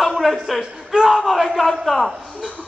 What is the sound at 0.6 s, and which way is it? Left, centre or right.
A man's voice, centre.